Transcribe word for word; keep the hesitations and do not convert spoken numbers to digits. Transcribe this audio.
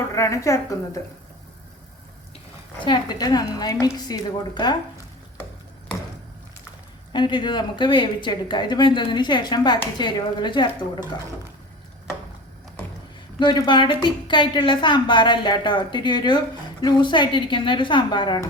പൗഡറാണ് ചേർക്കുന്നത്. ചേർത്തിട്ട് നന്നായി മിക്സ് ചെയ്ത് കൊടുക്കുക. എന്നിട്ട് ഇത് നമുക്ക് വേവിച്ചെടുക്കാം. ഇത് വെന്തതിന് ശേഷം ബാക്കി ചേരുവകൾ ചേർത്ത് കൊടുക്കാം. ഇത് ഒരുപാട് തിക്കായിട്ടുള്ള സാമ്പാറല്ല കേട്ടോ, ഇത്തിരി ഒരു ലൂസായിട്ടിരിക്കുന്ന ഒരു സാമ്പാറാണ്.